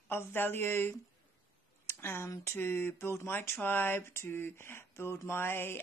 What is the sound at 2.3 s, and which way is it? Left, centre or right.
Speech, left.